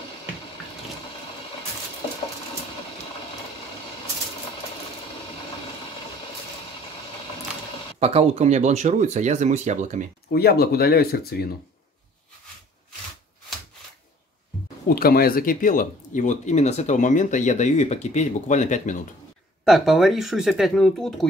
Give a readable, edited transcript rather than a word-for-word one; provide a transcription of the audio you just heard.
Пока утка у меня бланшируется, я займусь яблоками. У яблок удаляю сердцевину. Утка моя закипела, и вот именно с этого момента я даю ей покипеть буквально 5 минут. Так, поварившуюся 5 минут утку